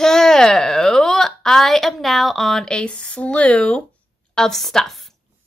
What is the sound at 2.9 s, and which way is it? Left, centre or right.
Speech, left.